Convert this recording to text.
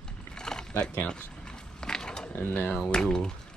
That counts. And now we will